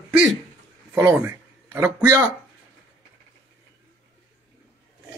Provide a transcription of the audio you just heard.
Pi fɔlɔ ne ara kuya.